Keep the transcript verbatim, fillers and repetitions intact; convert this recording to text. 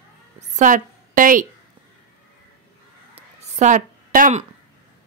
சட்டை, சட்டம்.